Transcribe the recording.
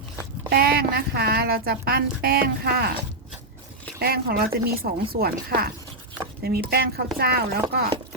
แป้งนะคะ เราจะปั้นแป้งค่ะ แป้งของเราจะมีสองส่วนค่ะ จะมีแป้งข้าวเจ้าแล้วก็